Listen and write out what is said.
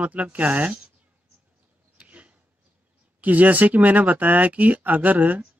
मतलब क्या है कि जैसे कि मैंने बताया कि अगर